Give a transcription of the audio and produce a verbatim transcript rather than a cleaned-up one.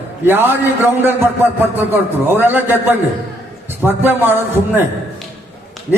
ಯಾರು ಈ ಗ್ರೌಂಡಲ್ಲಿ ಬರ್ಪಾರ್ ಪತ್ರಕರ್ತರು ಅವರೆಲ್ಲ ಗೆದ್ದಂಗೆ. ಸ್ಪರ್ಧೆ ಮಾಡೋದು ಸುಮ್ಮನೆ.